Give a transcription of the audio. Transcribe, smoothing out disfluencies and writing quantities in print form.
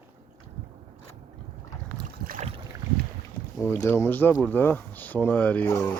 Bu videomuz da burada sona eriyor.